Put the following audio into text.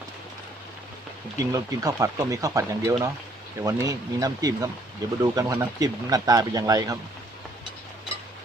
จริงๆเรากินข้าวผัดก็มีข้าวผัดอย่างเดียวเนาะแต่วันนี้มีน้ำจิ้มครับ เดี๋ยวมาดูกันว่าน้ำจิ้มหน้าตาเป็นอย่างไรครับ